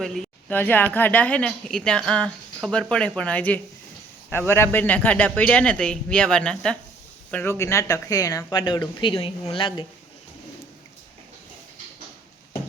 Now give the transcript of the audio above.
તો આજે આ ખાડા હે ને એ ત્યાં આ ખબર પડે, પણ આજે આ બરાબરના ખાડા પડ્યા ને તો એ વ્યાવાના હતા, પણ રોગી નાટક હે, એના પાડવડું ફીર્યું એવું લાગે.